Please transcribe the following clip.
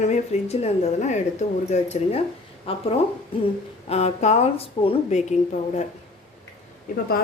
ஃப்ரிட்ஜில் இருந்ததெல்லாம் எடுத்து ஊறுகாய் வச்சுருங்க. அப்புறம் 1/4 spoon baking powder. இப்போ.